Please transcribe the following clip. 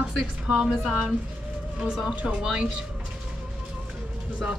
Classics Parmesan, Orzotto White, Orzotto.